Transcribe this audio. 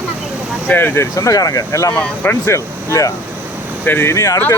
சரி சரி, சொந்தக்காரங்க எல்லாமே ஃப்ரெண்ட்ஸுகள் இல்லையா? சரி, இனி அடுத்து.